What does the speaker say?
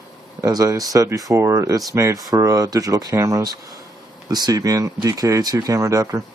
As I said before, it's made for digital cameras, the Sebion DK2 camera adapter.